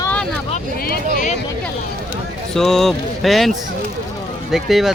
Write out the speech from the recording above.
So friends, দেখতেই।